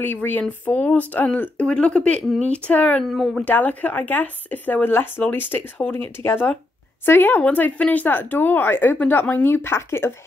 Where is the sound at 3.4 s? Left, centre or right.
Left.